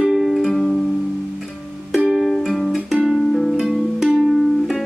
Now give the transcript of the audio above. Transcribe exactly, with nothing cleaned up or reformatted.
(no speech)